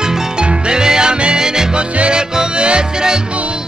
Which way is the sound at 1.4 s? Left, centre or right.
Right.